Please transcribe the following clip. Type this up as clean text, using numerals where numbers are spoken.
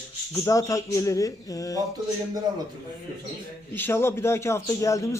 Gıda takviyeleri. Haftada yemleri anlatırız istiyorsanız. İnşallah bir dahaki hafta geldiğimiz